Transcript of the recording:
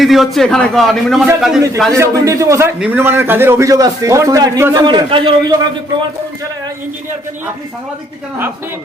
দুর্নীতি হচ্ছে এখানে, নিম্নমানের কাজের কিসের দুর্নীতি? কিসের দুর্নীতি মশাই? নিম্নমানের কাজের অভিযোগ আসছে, এটার সঙ্গে কোনটা নিম্নমানের যুক্ত আছেন কি? কাজের অভিযোগ আপনি প্রমাণ করুন ইঞ্জিনিয়ারকে নিয়ে। আপনি সাংবাদিককে কেন আপনি।